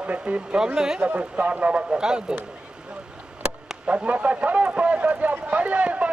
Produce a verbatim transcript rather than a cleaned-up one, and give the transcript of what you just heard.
Team problem है? कुछ कारनामा कर काय होतं? कदमों का चढ़ो कर दिया, बढ़िया। एक बार।